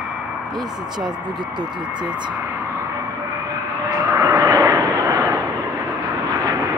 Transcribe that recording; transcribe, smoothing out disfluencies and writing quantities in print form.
И сейчас будет тут лететь.